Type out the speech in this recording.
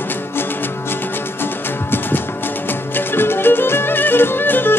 (no speech)